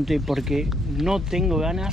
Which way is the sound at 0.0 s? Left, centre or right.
Centre.